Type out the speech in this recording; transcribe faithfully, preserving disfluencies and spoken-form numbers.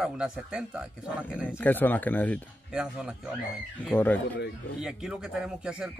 Unas setenta, que son las que necesitan. ¿Qué son las que necesitan? Esas son las que vamos a incluir. Correcto. Correcto. Y aquí lo que tenemos que hacer.